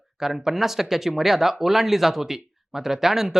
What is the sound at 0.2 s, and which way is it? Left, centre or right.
Speech, centre.